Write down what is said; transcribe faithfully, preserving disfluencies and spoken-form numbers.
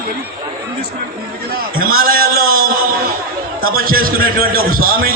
హిమాలయాల్లో తపస్సు చేసుకునేటువంటి ఒక స్వామి.